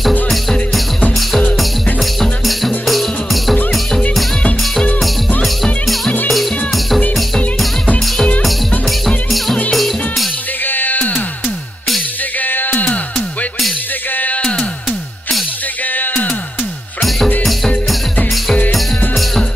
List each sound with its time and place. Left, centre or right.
0.3 s music: centre
2.9 s music: centre
6.2 s music: centre
8.4 s music: centre
10.6 s music: left
12.4 s music: left
12.8 s music: left
14.4 s music: left
15.8 s music: left